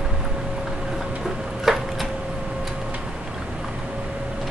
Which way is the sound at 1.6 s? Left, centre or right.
Centre.